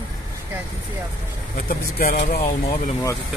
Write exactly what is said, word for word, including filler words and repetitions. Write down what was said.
Şikayətimizi yazmışıq. Hətta biz qərarı almağa belə müraciət.